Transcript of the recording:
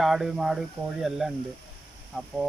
ആട് മാട് കോഴി എല്ലാം ഉണ്ട്. അപ്പോൾ.